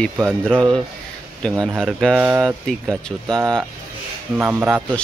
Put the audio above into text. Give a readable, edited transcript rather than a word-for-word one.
Dibanderol dengan harga 3.600.000.